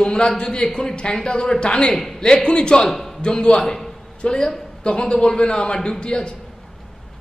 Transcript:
যমরাজ যদি এক্ষুনি ঠ্যাংটা ধরে টানে, এক্ষুনি চল যমদুয়ারে চলে যাবে, তখন তো বলবে না আমার ডিউটি আছে।